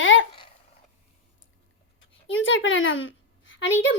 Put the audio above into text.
Insert பண்ணணும். அன்னிட்டு.